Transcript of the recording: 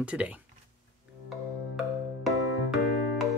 Today.